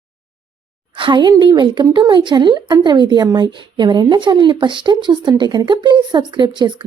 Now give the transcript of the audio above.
Hi అండి, welcome to my channel Antarvedi అమ్మాయి. ఎవరైనా ఛానల్ని ఫస్ట్ టైం చూస్తుంటే కనుక ప్లీజ్ సబ్స్క్రైబ్ చేసుకోండి.